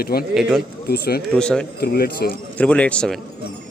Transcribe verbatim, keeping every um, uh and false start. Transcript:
Eight one Eight one two seven two seven triple eight seven. Triple eight seven.